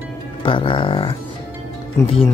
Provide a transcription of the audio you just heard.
Para hindi